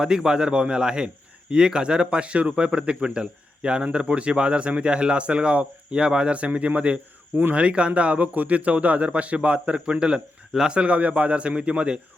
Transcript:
सर्वाधिक बाजारभाव मिळाला आहे 1500 रुपये प्रत्येक क्विंटल. यानंतर पुढची बाजार समिती आहे लासलगाव. या बाजार समितीमध्ये उन्हाळी कांदा आवक होती 14,572 क्विंटल. लासलगाव या बाजार समितीमध्ये.